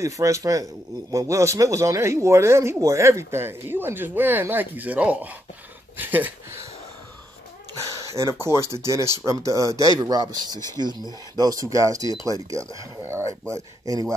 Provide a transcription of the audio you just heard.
The Fresh Prince, when Will Smith was on there, he wore them. He wore everything. He wasn't just wearing Nikes at all. And of course, the David Robinson, excuse me. Those two guys did play together. All right, but anyway.